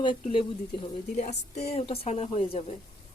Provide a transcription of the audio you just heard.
একটু লেবু দিতে হবে, দিলে আস্তে ওটা ছানা হয়ে যাবে।